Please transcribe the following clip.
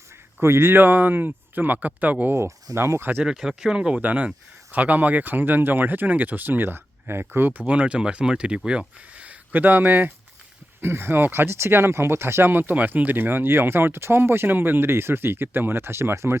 그 1년 좀 아깝다고 나무 가지를 계속 키우는 것보다는 과감하게 강전정을 해주는 게 좋습니다. 예, 그 부분을 좀 말씀을 드리고요. 그 다음에 가지치기 하는 방법 다시 한번 또 말씀드리면, 이 영상을 또 처음 보시는 분들이 있을 수 있기 때문에 다시 말씀을